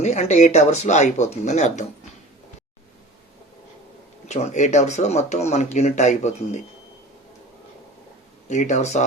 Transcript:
అంటే 8 అవర్స్లో ఆగిపోతుందని అర్థం. చూడండి, 8 అవర్స్లో మొత్తం మనకి యూనిట్ ఆగిపోతుంది. 8 అవర్స్.